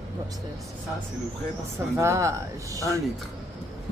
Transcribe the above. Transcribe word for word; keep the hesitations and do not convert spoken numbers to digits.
What's this? Ça, c'est le vrai parfum. Sauvage. Un litre.